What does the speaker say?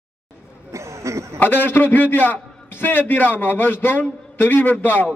Atëherë shtrohet pyetja, pse Edi Rama vazhdon të vijë vërdallë?